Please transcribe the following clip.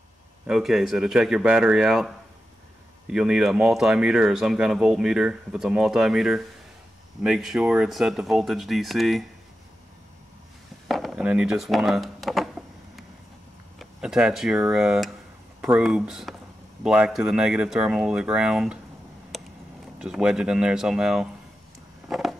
Okay, so to check your battery out, you'll need a multimeter or some kind of voltmeter. If it's a multimeter, make sure it's set to voltage DC. And then you just want to attach your probes black to the negative terminal of the ground. Just wedge it in there somehow.